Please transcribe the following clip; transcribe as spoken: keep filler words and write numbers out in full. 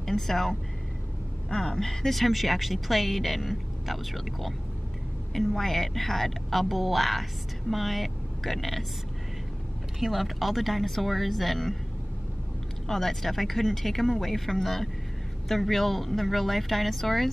And so um, this time she actually played, and that was really cool. And Wyatt had a blast. My goodness. He loved all the dinosaurs and all that stuff. I couldn't take him away from the, the real, the real life dinosaurs.